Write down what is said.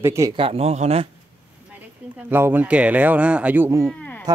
ไปเกะกะน้องเขานะ ไม่ได้ขึ้นเครื่อง เรามันแก่แล้วนะ อายุมันถ้า